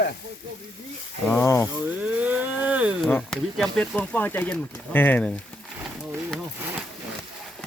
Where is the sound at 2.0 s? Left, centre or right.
Centre.